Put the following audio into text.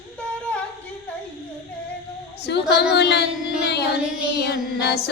సుందరాంగినయ్య నేను. సుఖములన్నయున్న.